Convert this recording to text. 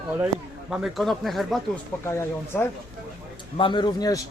Olej. Mamy konopne herbaty uspokajające. Mamy również